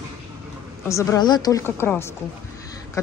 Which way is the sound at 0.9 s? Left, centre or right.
Centre.